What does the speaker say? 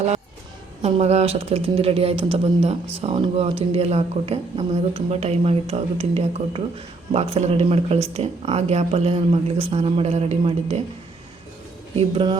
ನನ್ನ ಮಗ ಅಷ್ಟೊತ್ತಿಗೆ ತಿಂಡಿ ರೆಡಿ ಆಯಿತು ಅಂತ ಬಂದ. ಸೊ ಅವನಿಗೂ ಆ ತಿಂಡಿ ಎಲ್ಲ ಹಾಕ್ಕೊಟ್ಟೆ. ನಮ್ಮ ಮನೆಗೂ ತುಂಬ ಟೈಮ್ ಆಗಿತ್ತು, ಅವ್ರಿಗೂ ತಿಂಡಿ ಹಾಕ್ಕೊಟ್ರು. ಬಾಕ್ಸ್ ಎಲ್ಲ ರೆಡಿ ಮಾಡಿ ಕಳಿಸ್ದೆ. ಆ ಗ್ಯಾಪಲ್ಲೇ ನನ್ನ ಮಗಳಿಗೆ ಸ್ನಾನ ಮಾಡೆಲ್ಲ ರೆಡಿ ಮಾಡಿದ್ದೆ. ಇಬ್ಬರು.